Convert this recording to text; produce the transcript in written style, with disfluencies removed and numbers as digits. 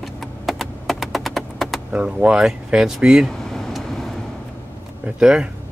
I don't know why. Fan speed. Right there.